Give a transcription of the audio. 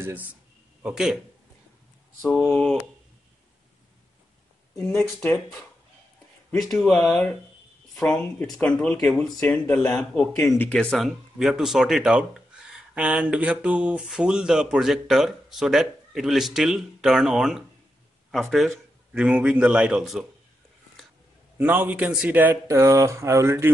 Okay, so in next step, which two wire from its control cable send the lamp OK indication. We have to sort it out, and we have to fool the projector so that it will still turn on after removing the light also. Now we can see that I already